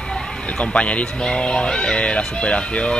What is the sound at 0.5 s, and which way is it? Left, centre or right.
Speech, left.